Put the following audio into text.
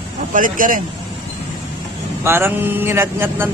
Papalit ka rin. Parang nginatngat ng